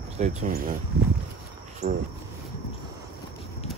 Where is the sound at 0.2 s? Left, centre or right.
Centre.